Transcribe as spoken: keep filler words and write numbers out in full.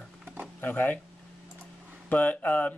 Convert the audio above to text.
Okay? But um,